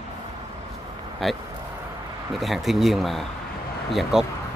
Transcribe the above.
Đấy, những cái hàng thiên nhiên mà cái dàn cốt.